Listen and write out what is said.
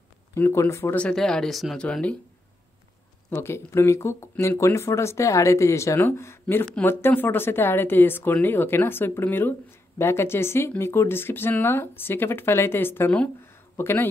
నేను కొన్ని ఫొటోస్ అయితే యాడ్ చేస్తున్నాను చూడండి. ఓకే, ఇప్పుడు మీకు నేను కొన్ని ఫొటోస్ అయితే యాడ్ అయితే చేశాను, మీరు మొత్తం ఫొటోస్ అయితే యాడ్ అయితే చేసుకోండి. ఓకేనా. సో ఇప్పుడు మీరు బ్యాక్ వచ్చేసి మీకు డిస్క్రిప్షన్లో షేక్ ఎఫెక్ట్ ఫైల్ అయితే ఇస్తాను. ఓకేనా.